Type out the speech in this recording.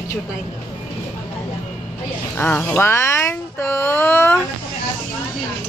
Picture tayo. Ah, one, two.